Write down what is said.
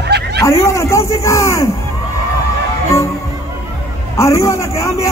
¡Arriba las tóxicas! ¡Arriba las que dan miedo!